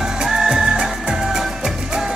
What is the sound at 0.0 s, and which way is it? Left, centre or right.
Music, centre.